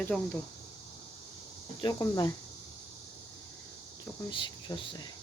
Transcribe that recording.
이 정도 조금만 조금씩 줬어요.